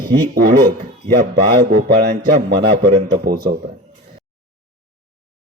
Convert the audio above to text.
ही ओळख या बाळ गोपाळांच्या मनापर्यंत पोहोचवतात.